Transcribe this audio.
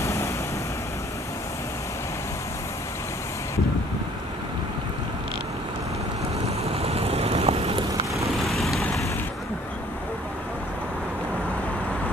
(no speech)